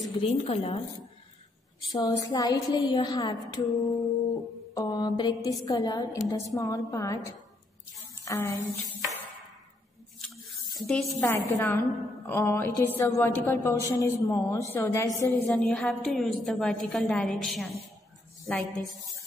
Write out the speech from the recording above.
Green color. So slightly you have to break this color in the small part, and this background, it is the vertical portion is more, so that's the reason you have to use the vertical direction like this.